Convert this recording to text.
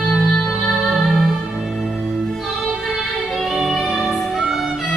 (no speech)